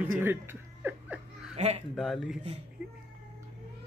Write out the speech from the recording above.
डाली।